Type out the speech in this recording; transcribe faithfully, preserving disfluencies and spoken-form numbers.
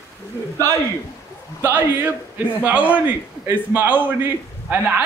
طيب طيب اسمعوني اسمعوني، أنا.